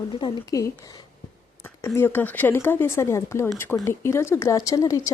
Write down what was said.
ఉండటానికి మీ యొక్క క్షణికావేశాన్ని అదుపులో ఉంచుకోండి. ఈరోజు గ్రహచార రీత్యా.